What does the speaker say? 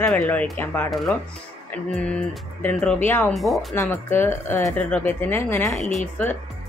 വെള്ളം ഒഴിക്കാൻ പാടുള്ളൂ. ഡെൻഡ്രോബിയ ആകുമ്പോൾ നമുക്ക് ഡെൻഡ്രോബിയത്തിന് ഇങ്ങനെ ലീഫ്